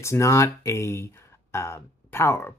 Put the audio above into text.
It's not a power.